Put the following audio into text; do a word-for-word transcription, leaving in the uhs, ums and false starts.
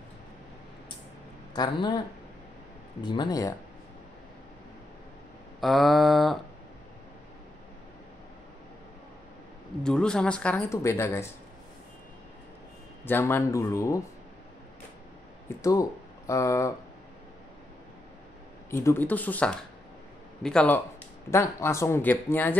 Karena gimana ya? Eh, dulu sama sekarang itu beda guys. Zaman dulu itu eh, hidup itu susah. Jadi kalau kita langsung gapnya aja.